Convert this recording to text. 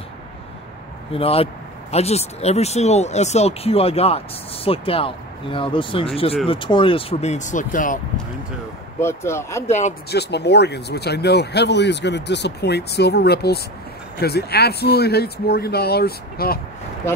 You know, I just, every single SLQ I got slicked out. You know, those things just notorious for being slicked out. Mine too. But I'm down to just my Morgans, which I know heavily is going to disappoint Silver Ripples because he absolutely hates Morgan dollars. That